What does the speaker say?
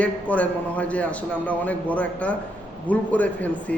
করে মনে হয় যে আসলে আমরা অনেক বড় একটা ভুল করে ফেলছি।